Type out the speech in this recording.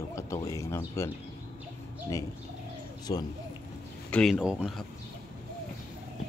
ยวก็โตเองนะเพื่อน นี่ ส่วน Green Oak นะครับ